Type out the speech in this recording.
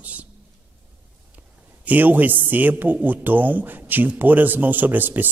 Eu recebo o dom de impor as mãos sobre as pessoas.